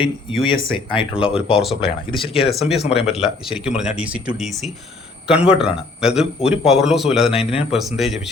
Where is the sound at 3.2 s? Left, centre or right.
Centre.